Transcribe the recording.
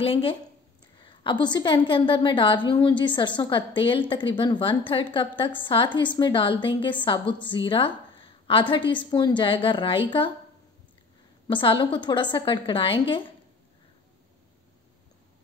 लेंगे। अब उसी पैन के अंदर मैं डाल रही हूँ जी सरसों का तेल तकरीबन 1/3 कप तक। साथ ही इसमें डाल देंगे साबुत ज़ीरा, आधा टीस्पून जाएगा राई का। मसालों को थोड़ा सा कड़कड़ाएंगे।